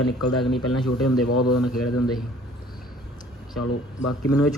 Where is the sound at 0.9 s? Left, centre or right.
Left.